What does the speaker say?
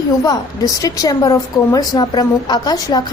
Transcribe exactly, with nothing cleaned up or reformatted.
યુવા district chamber of કોમર્સના પ્રમુખ આકાશ લાખાણી.